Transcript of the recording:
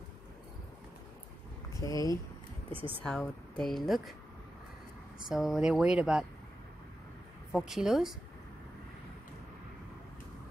Okay, this is how they look. So they weighed about 4 kilos.